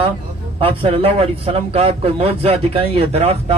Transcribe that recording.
आप सल्लल्लाहु अलैहि वसल्लम का आपको मुआजिज़ा दिखाएं, ये दरख्त।